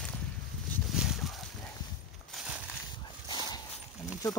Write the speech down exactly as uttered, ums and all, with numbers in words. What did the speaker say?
しておきたいと思いますね。はい。あの一応。